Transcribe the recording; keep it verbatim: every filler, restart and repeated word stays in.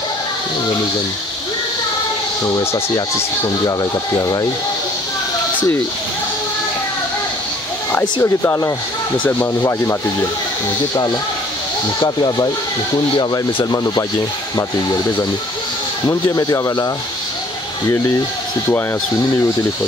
Nou wè mezanmi. Nou wè sa se atis ki konn travay k ap travay. Se Ayisyen yo gen talan, men sèlman nou pa gen materyèl. Nou gen talan, nou ka travay, nou konn travay, men sèlman nou pa gen materyèl. Mezanmi, moun ki renmen travay la, rele sitwayen sou nimewo telefòn.